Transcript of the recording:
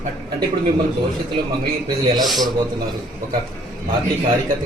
అంటే ఇప్పుడు మిమ్మల్ని భవిష్యత్తులో మంగళగిరి ప్రజలు ఎలా చూడబోతున్నారు? ఒక పార్టీ కార్యకర్త.